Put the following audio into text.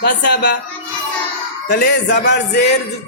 Cassava. তাহলে জাবার জের।